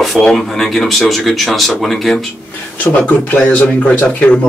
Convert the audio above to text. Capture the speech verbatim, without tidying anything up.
Perform and then give themselves a good chance of winning games. Talk about good players, I mean, great to have Kieran.